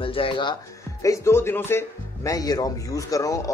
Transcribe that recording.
मिल जाएगा। गाइस 2 दिनों से मैं ये रोम यूज़ कर रहा हूँ।